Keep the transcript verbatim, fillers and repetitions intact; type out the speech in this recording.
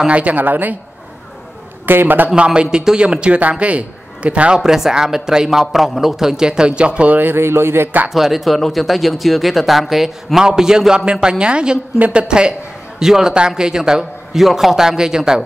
ថ្ងៃចឹងឥឡូវនេះគេមកដឹកនាំមិនតិចតួចយើងមិនជឿតាមគេគេថាព្រះសិអាមេត្រីមកប្រុសមនុស្សធ្វើចេះធ្វើចុះធ្វើរាយលុយរាយកាក់ធ្វើនេះធ្វើនោះចឹងទៅយើងជឿគេទៅតាមគេមកពីយើងវាអត់មានបញ្ញាយើងមានទិដ្ឋិយល់ទៅតាមគេចឹងទៅយល់ខុសតាមគេចឹងទៅ។